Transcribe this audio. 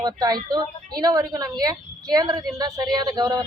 ಆಯಿತು. ಇನ್ನವರೆಗೂ ನಮಗೆ ಕೇಂದ್ರದಿಂದ ಸರಿಯಾದ ಗೌರವ.